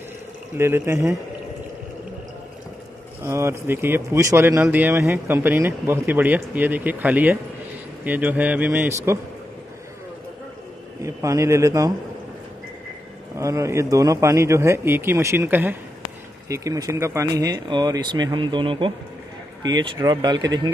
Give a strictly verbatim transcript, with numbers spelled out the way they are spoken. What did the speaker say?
ले लेते हैं। और देखिए ये पुश वाले नल दिए हुए हैं कंपनी ने, बहुत ही बढ़िया। ये देखिए खाली है, ये जो है अभी मैं इसको ये पानी ले लेता हूँ। और ये दोनों पानी जो है एक ही मशीन का है, एक ही मशीन का पानी है। और इसमें हम दोनों को P H drop डाल के देखेंगे।